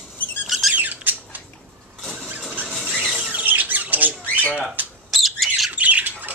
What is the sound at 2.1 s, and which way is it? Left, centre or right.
Vehicle, right.